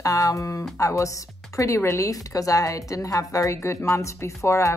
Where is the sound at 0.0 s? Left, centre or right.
Left.